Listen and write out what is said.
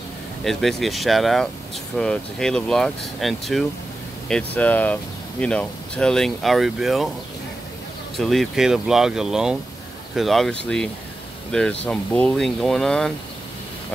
It's basically a shout out to Kayla Vlogs, and two, it's you know, telling Aribel to leave Kayla Vlogs alone, because obviously there's some bullying going on.